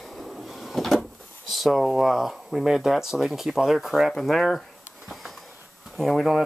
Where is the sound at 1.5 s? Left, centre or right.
Centre.